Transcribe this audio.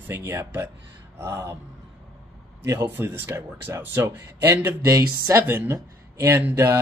Yet, but yeah, hopefully this guy works out. So end of day 7, and